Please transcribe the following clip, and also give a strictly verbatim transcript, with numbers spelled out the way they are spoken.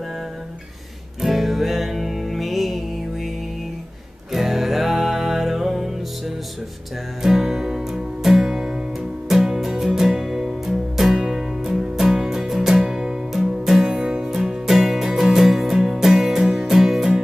You and me, we got our own sense of time.